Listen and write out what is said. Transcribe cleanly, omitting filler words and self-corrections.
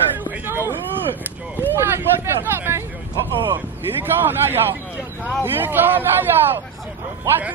There you go. Good. Uh-oh. Here it come now, y'all. Here it come now, y'all. Watch.